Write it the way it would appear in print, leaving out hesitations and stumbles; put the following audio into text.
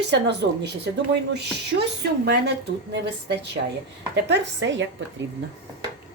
На зовнішність, я думаю, ну щось у мене тут не вистачає. Тепер все як потрібно.